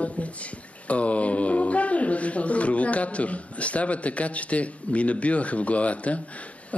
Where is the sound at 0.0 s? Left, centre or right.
Left.